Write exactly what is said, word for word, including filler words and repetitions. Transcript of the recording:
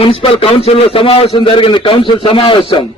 Municipal council లో సమావేశం జరిగింది. కౌన్సిల్ సమావేశం.